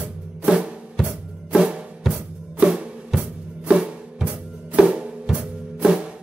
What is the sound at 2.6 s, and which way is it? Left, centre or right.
Music, centre.